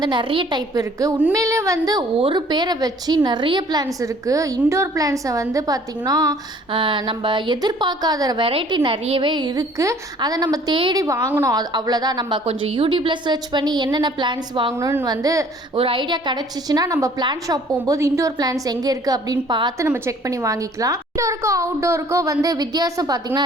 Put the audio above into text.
நிறைய டைப் இருக்குது. உண்மையிலே வந்து ஒரு பேரை வச்சு நிறைய பிளான்ஸ் இருக்குது. இன்டோர் பிளான்ஸை வந்து பார்த்திங்கன்னா நம்ம எதிர்பார்க்காத வெரைட்டி நிறையவே இருக்குது. அதை நம்ம தேடி வாங்கணும், அது அவ்வளோதான். நம்ம கொஞ்சம் யூடியூப்பில் சர்ச் பண்ணி என்னென்ன பிளான்ஸ் வாங்கணும்னு வந்து ஒரு ஐடியா கிடச்சிச்சின்னா நம்ம பிளான்ட் ஷாப் போகும்போது இன்டோர் பிளான்ஸ் எங்கே இருக்குது அப்படின்னு பார்த்து நம்ம செக் பண்ணி வாங்கிக்கலாம். இன்டோருக்கும் அவுட்டோருக்கும் வந்து வித்தியாசம் பார்த்திங்கன்னா.